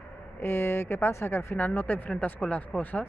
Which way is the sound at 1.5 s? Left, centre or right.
Left.